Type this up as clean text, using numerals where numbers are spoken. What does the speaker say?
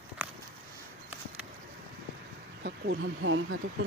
ผักกูดหอมๆค่ะทุกคน